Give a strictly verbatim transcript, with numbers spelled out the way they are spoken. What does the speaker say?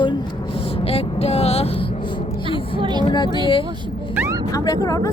একটা ওড়না দিয়ে আমরা এখন রওনা।